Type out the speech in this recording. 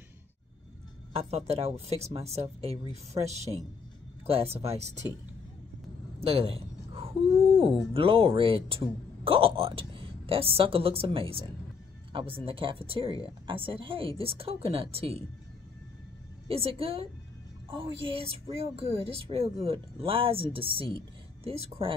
I thought that I would fix myself a refreshing glass of iced tea. Look at that. Ooh, glory to God. That sucker looks amazing. I was in the cafeteria. I said, hey, this coconut tea, is it good? Oh, yeah, it's real good. It's real good. Lies and deceit. This crack.